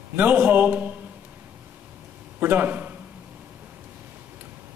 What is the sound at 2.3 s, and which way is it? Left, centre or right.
Speech, right.